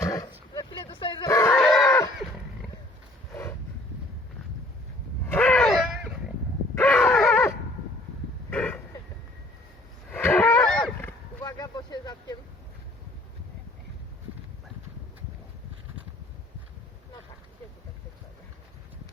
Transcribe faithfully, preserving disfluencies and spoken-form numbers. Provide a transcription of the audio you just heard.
Za chwilę dostaję za... Uwaga, bo się zadkiem. No tak, idzie tutaj.